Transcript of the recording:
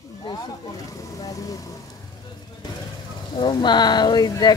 বেশি করে বাড়িয়ে দিই। ও মা, ওই দেখ।